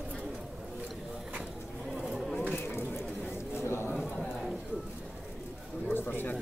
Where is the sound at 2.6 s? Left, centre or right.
Left.